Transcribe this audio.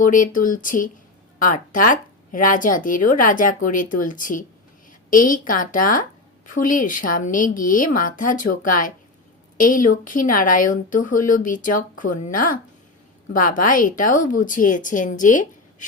করে তুলছি, অর্থাৎ রাজাদেরও রাজা করে তুলছি। এই কাঁটা ফুলের সামনে গিয়ে মাথা ঝোঁকায়। এই লক্ষ্মীনারায়ণ তো হলো বিচক্ষণ না? বাবা এটাও বুঝিয়েছেন যে।